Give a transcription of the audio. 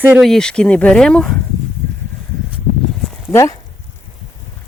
Сироїжки не беремо. Да?